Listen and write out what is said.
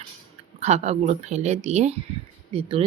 খাকাগুলো ফেলে দিয়ে তুলে।